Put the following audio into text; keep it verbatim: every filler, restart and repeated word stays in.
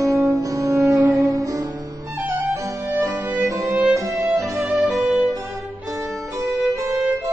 (no speech)